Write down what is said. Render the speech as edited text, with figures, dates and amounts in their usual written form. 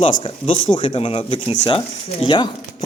Ласка, дослухайте мене до кінця. Я